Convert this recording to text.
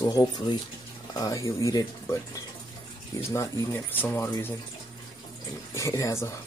So hopefully he'll eat it, but he's not eating it for some odd reason. And it has a